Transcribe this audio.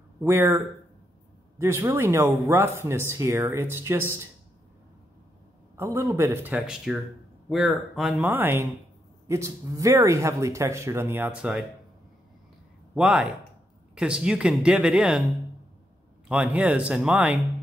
Where there's really no roughness here, it's just a little bit of texture, where on mine, it's very heavily textured on the outside. Why? Because you can divot in on his and mine.